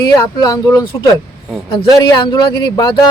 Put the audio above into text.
ही आपलं आंदोलन सुटल आणि जर या आंदोलनात त्यांनी बाधा.